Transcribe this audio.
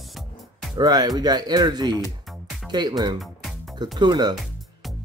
All right, we got Energy, Caitlin, Kakuna,